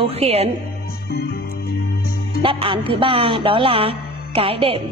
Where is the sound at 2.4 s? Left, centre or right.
Right.